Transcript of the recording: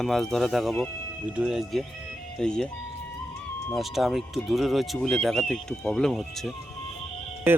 মাছ ধরা দেখাবো ভিডিও। এই যে মাছটা আমি একটু দূরে রয়েছি বলে দেখাতে একটু প্রবলেম হচ্ছে।